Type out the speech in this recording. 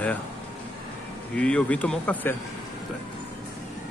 E eu vim tomar um café.